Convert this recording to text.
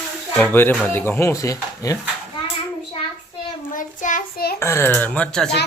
ઉભી રે મારી દીકરો, શું છે હે? દાણાનું શાક છે, મરચા છે. અરે, મરચા છે.